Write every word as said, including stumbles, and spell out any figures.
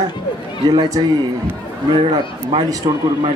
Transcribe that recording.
यसलाई चाहिँ मेरो एउटा माइल स्टोनको रूपमा।